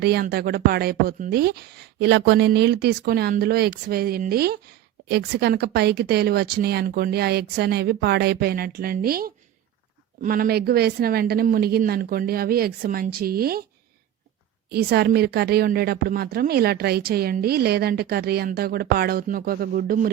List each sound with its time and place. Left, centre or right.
0.0 s a woman's voice: right
14.7 s a woman's voice: right